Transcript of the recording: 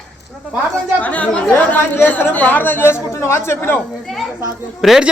ప్రార్థన చేసుకుంటున్నాం. ఏ పని చేస్తారో ప్రార్థన చేసుకుంటున్నాం అని చెప్పినావు. ప్రేయర్.